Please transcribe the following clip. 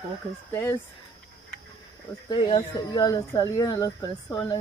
Porque usted ya le salieron las personas.